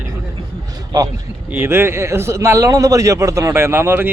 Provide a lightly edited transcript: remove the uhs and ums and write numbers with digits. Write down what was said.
ഇത് നല്ലോണം ഒന്ന് പരിചയപ്പെടുത്തണം കേട്ടോ. എന്താന്ന് പറഞ്ഞു.